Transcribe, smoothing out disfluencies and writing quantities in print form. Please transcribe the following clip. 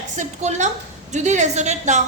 Accept করলাম, যদি resonate না।